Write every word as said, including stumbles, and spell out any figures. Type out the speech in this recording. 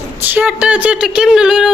চেয়ারটা চেয়ারটা কেমনে লইরা?